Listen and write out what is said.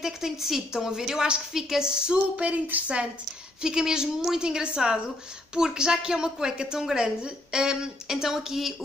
Até que tem tecido, estão a ver? Eu acho que fica super interessante, fica mesmo muito engraçado, porque já que é uma cueca tão grande, então aqui.